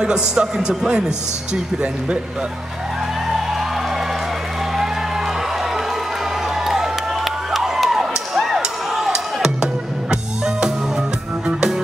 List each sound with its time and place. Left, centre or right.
0.0 s a man's voice: centre
6.6 s crowd: centre
7.5 s a sound: centre
8.4 s music: centre